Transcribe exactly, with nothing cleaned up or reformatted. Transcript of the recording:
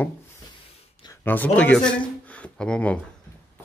Nazım da gelsin. Senin. Tamam abi.